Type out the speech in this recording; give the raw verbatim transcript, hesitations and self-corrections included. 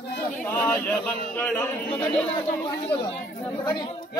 மங்களம்.